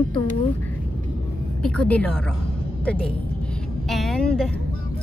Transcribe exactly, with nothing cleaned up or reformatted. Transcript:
To Pico de Loro today. And